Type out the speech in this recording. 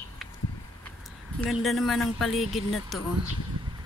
Ganda naman ang paligid na to, oh.